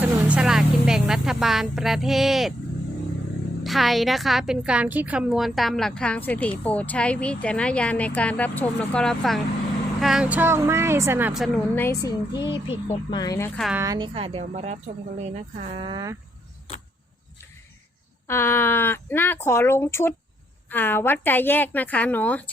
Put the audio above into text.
สนุนสลากกินแบ่งรัฐบาลประเทศ ไทยนะคะ เป็นการคิดคำนวณตามหลักทางสถิติโปรดใช้วิจารณญาณในการรับชมแล้วก็รับฟังทางช่องไม่สนับสนุนในสิ่งที่ผิดกฎหมายนะคะ นี่ค่ะ เดี๋ยวมารับชมกันเลยนะคะ น่าขอลงชุด วัดใจแยกนะคะเนาะ